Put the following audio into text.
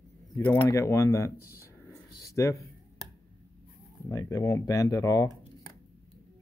You don't want to get one that's stiff, like they won't bend at all.